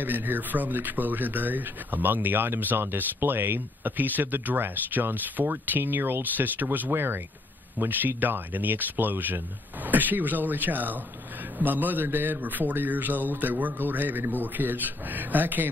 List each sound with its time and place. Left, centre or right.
0.0 s speech: right